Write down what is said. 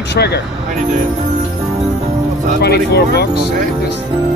Trigger. How do you do? What's that, 24 bucks. Okay.